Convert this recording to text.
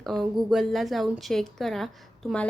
गुगलला जाऊन चेक करा, तुम्हाला.